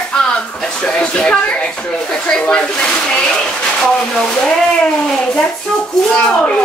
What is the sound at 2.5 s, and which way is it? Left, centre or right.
Speech, centre.